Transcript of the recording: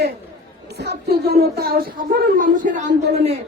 ছাত্র জনতা ও সাধারণ মানুষের আন্দোলনে।